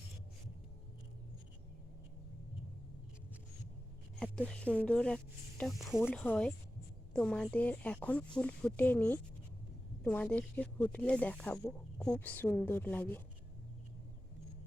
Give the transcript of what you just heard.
এত সুন্দর একটা ফুল হয়। তোমাদের এখন ফুল ফুটেনি, তোমাদেরকে ফুটলে দেখাবো, খুব সুন্দর লাগে।